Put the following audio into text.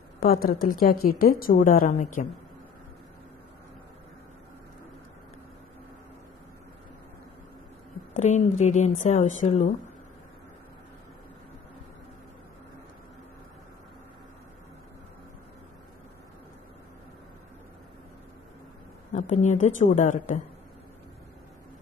പാത്രത്തിലേക്കാക്കിയിട്ട് ചൂടാറാൻ വയ്ക്കാം. ഇത്രയും ഇൻഗ്രീഡിയൻസേ ആവശ്യമുള്ളൂ. അപ്പം ഇനി അത് ചൂടാറട്ടെ.